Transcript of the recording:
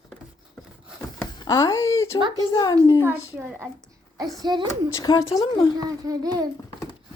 Ay, çok Bak güzelmiş. Çıkartıyor. Açarım mı? Çıkartalım mı? Çıkartalım.